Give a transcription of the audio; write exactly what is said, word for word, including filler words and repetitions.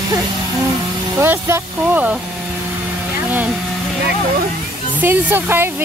Where's the cool? Ayan. Sinso Carving.